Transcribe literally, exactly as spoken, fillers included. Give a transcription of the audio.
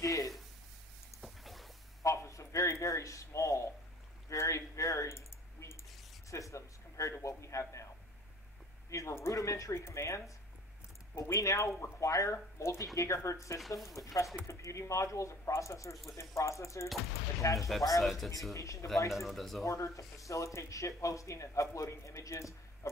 Did off of some very, very small, very, very weak systems compared to what we have now. These were rudimentary commands, but we now require multi-gigahertz systems with trusted computing modules and processors within processors attached to wireless Webseite zu communication devices rendern oder so. In order to facilitate shitposting and uploading images.